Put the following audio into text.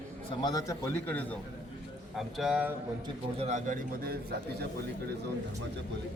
समाजाच्या पलीकडे जाऊन, आमच्या वंचित बहुजन आघाडीमध्ये जातीच्या पलीकडे जाऊन, धर्माच्या पलीकडे.